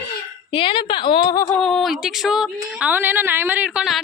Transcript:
ಏನಪ್ಪ? ಓಹೋ, ಇತಿಕ್ಷು ಅವನೇನೋ ನಾಯಿ ಮರಿ ಹಿಡ್ಕೊಂಡು.